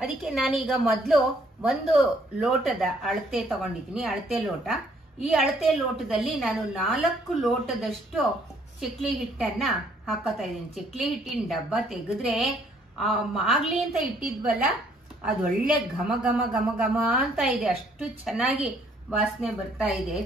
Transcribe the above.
ಅದಕ್ಕೆ ನಾನೀಗ ಮೊದಲು ಒಂದು ಲೋಟದ ಅಳತೆ ತಗೊಂಡಿದ್ದೀನಿ, ಅಳತೆ ಲೋಟ. ಈ ಅಳತೆ ಲೋಟದಲ್ಲಿ ನಾನು 4 ಲೋಟದಷ್ಟು ಚಕ್ಲಿ ಹಿಟ್ಟನ್ನ ಹಾಕೋತಾ ಇದ್ದೀನಿ. ಚಕ್ಲಿ ಹಿಟ್ಟಿನ ಡಬ್ಬ ತೆಗೆದ್ರೆ ಆ ಮಾಗ್ಲಿ ಅಂತ ಇಟ್ಟಿದ್ವಲ್ಲ, ಅದೊಳ್ಳೆ ಘಮ ಘಮ ಘಮ ಘಮ ಅಂತ ಇದೆ, ಅಷ್ಟು ಚೆನ್ನಾಗಿ ವಾಸನೆ ಬರ್ತಾ ಇದೆ.